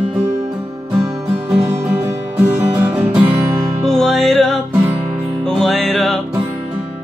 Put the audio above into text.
Light up, light up.